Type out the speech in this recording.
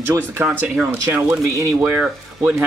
Enjoys the content here on the channel. Wouldn't be anywhere, wouldn't